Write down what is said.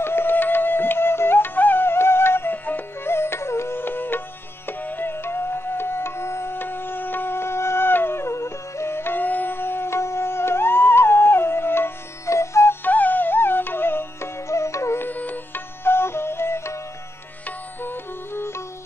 (no speech)